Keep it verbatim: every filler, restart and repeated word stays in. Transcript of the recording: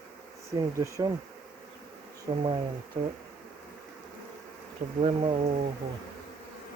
З цим дощом, що маємо, то проблема ого.